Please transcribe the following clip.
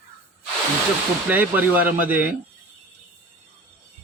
तुमच्या कुठल्याही परिवारामध्ये.